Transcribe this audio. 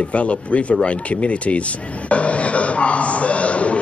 Develop riverine communities. In the past,